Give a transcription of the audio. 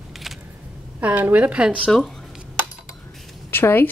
And with a pencil, trace.